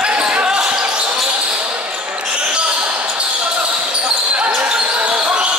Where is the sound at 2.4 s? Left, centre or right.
Right.